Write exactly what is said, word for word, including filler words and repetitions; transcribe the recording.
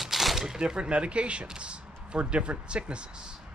with different medications for different sicknesses.